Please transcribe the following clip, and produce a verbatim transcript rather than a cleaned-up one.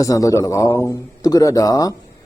ဆံသောကြောင့်၎င်းသုကရတာ။